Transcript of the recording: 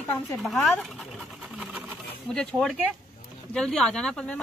काम से बाहर, मुझे छोड़ के जल्दी आ जाना। पर मैं।